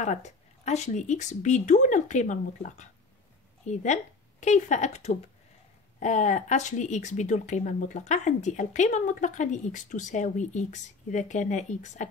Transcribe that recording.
H ل x بدون القيمة المطلقة. إذن كيف أكتب h ل x بدون القيمة المطلقة؟ عندي القيمة المطلقة ل x تساوي x إذا كان x.